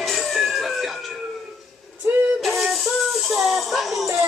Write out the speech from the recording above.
Bankrupt gotcha. Too bad, so sad, fucking bad.